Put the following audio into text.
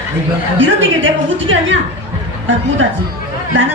이런 얘기를 내가 어떻게 하냐? 난 못하지. 나는.